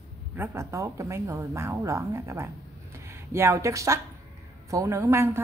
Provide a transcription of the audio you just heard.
Rất là tốt cho mấy người máu loãng nha các bạn. Giàu chất sắt, phụ nữ mang thai.